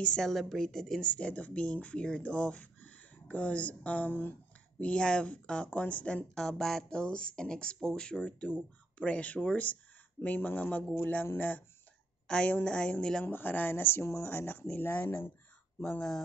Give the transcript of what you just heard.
Celebrated instead of being feared of. Because we have constant battles and exposure to pressures. May mga magulang na ayaw na ayaw nilang makaranas yung mga anak nila ng mga